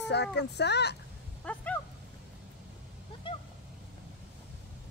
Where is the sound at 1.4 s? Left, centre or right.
Centre.